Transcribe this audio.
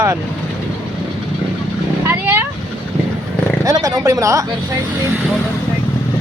Ano? Eh, ano kan, umpay mo na? Oversize eh, oversize.